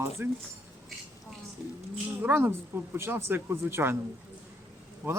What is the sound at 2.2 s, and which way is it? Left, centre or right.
Speech, right.